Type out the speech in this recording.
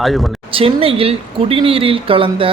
ஆய்வு பண்ணி. சென்னையில் குடிநீரில் கலந்த